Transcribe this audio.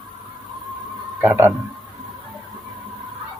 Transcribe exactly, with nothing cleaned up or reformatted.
কাটান।